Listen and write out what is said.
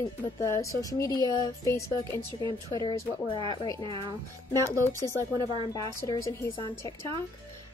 With the social media, Facebook, Instagram, Twitter is what we're at right now. Matt Lopes is like one of our ambassadors, and he's on TikTok.